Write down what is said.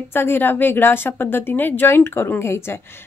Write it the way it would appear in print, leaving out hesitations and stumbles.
घेरा वेगळा अशा पद्धतीने जॉईंट करून घ्यायचा आहे.